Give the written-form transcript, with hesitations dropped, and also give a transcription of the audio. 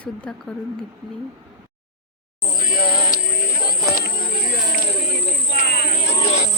सुद्धा करून घेतली.